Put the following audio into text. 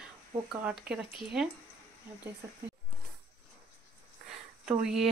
वो काट के रखी है, आप देख सकते हैं। तो ये।